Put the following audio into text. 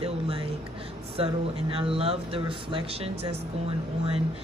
Still like subtle, and I love the reflections that's going on.